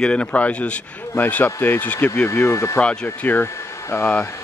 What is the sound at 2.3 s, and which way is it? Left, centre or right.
Speech, left.